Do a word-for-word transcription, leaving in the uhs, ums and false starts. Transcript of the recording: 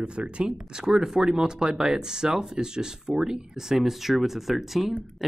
Of thirteen. The square root of forty multiplied by itself is just forty. The same is true with the thirteen.